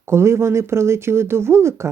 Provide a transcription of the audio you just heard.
Коли вони прилетіли до вулика,